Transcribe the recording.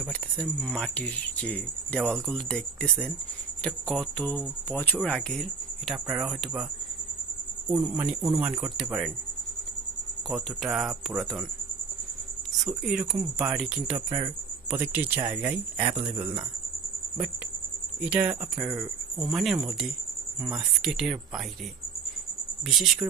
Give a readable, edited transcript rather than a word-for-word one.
পারতেছেন মাটির যে দেওয়ালগুলো দেখতেছেন, এটা কত বছর আগের, এটা আপনারা হয়তো বা মানে অনুমান করতে পারেন কতটা পুরাতন। সো এরকম বাড়ি কিন্তু আপনার প্রত্যেকটি জায়গায় অ্যাভেলেবেল না, বাট এটা আপনার ওমানের মধ্যে মাস্কেটের বাইরে বিশেষ করে।